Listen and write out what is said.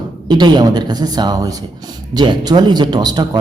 এটাই আমাদের কাছে চাওয়া হয়েছে যে অ্যাকচুয়ালি যে টসটা।